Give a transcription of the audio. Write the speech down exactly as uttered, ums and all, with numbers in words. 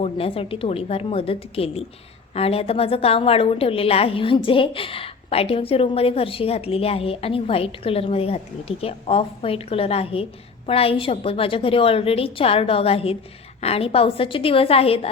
ओढण्यासाठी थोडीफार मदत केली आणि आता माझं काम वाढवून ठेवलेलं आहे. म्हणजे पाठीमागच्या रूममध्ये फरशी घातलेली आहे आणि व्हाईट कलरमध्ये घातली, ठीक आहे. Off white colour आहे, पण आई शपथ, माझ्या घरी ऑलरेडी चार डॉग आहेत आणि पावसाचे दिवस आहेत.